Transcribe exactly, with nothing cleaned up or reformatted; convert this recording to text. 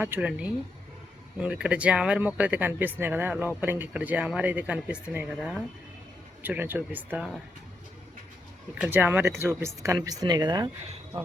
చూడండి, ఇంక ఇక్కడ జామరి మొక్కలు అయితే కనిపిస్తున్నాయి కదా లోపల. ఇంక ఇక్కడ జామారి అయితే కనిపిస్తున్నాయి కదా, చూడండి చూపిస్తా. ఇక్కడ జామర్ అయితే చూపిస్తు కనిపిస్తున్నాయి కదా.